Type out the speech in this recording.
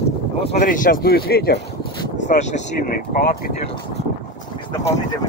Ну вот смотрите, сейчас дует ветер достаточно сильный, палатка держится без дополнительных.